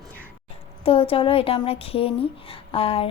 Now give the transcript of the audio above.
তো চলো এটা আমরা খেয়ে নিই। আর।